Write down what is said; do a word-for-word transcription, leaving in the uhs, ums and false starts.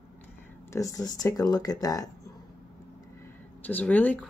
Just let's take a look at that. Just really